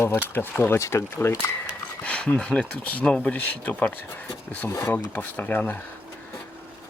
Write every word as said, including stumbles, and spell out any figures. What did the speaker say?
Piaskować i tak dalej. No ale tu znowu będzie sito, patrzcie. Tu są progi powstawiane.